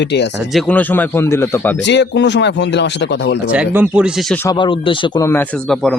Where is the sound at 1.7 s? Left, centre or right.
Left.